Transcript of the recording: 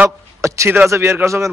आप अच्छी तरह से वेयर कर सकोगे।